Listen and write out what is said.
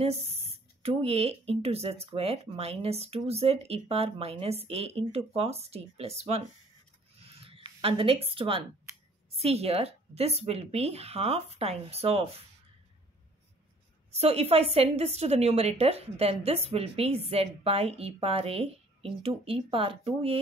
Minus 2a into z square minus 2z e power minus a into cos t plus 1. And the next one, see here, this will be half times of. So if I send this to the numerator, then this will be z by e power a into e power 2a.